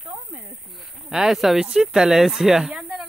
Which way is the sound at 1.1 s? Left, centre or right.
Centre.